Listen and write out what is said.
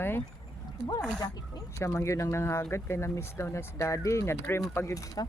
Ay, Wala man jacket eh. Siya man yun ang nanghagad kay na-miss daw niya si daddy. Na dream pa yun siya.